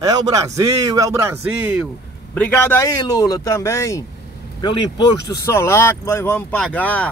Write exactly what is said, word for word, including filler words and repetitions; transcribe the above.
É o Brasil, é o Brasil. Obrigado aí, Lula, também, pelo imposto solar que nós vamos pagar.